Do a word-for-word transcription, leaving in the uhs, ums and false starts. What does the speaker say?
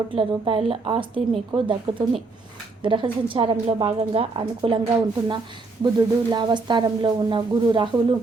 కోట్ల రూపాయల ఆస్తి మీకు దక్కుతుంది. గ్రహ సంచారంలో భాగంగా అనుకూలంగా ఉంటున్న బుధుడు, లాభస్థానంలో ఉన్న గురు రాహువులు.